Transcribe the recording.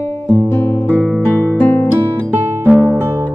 (no speech)